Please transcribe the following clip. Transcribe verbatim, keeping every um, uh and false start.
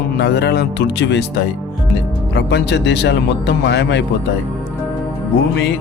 నగరాలను తుడిచివేస్తాయి. ప్రపంచ దేశాలు మొత్తం మాయమైపోతాయి. భూమి.